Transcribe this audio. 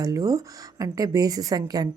అంటే బేసి సంఖ్య.